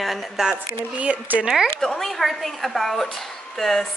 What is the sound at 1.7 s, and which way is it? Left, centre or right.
A woman's voice, centre.